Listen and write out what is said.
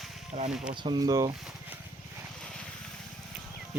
রানী পছন্দ।